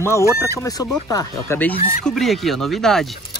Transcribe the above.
Uma outra começou a botar. Eu acabei de descobrir aqui, ó, novidade.